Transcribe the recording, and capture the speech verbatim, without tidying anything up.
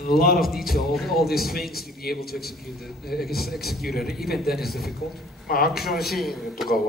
A lot of detail, all, all these things to be able to execute it, ex- execute it. Even then, is difficult. まあ、アクションシーンとか。